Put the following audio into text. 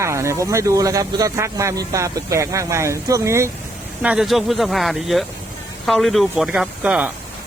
เนี่ยผมให้ดูแล้วครับแล้วก็ทักมามีปลาแปลกๆมากมาย ช่วงนี้ น่าจะช่วงพฤษภานี่เยอะ เข้าฤดูฝนครับ ก็